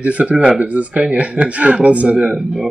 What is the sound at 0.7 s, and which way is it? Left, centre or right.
Speech, right.